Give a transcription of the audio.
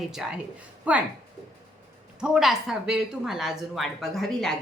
आहेत, पण थोडासा वेळ तुम्हाला अजून वाट बघावी लागेल.